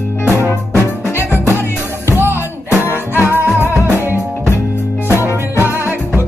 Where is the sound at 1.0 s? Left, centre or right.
Left.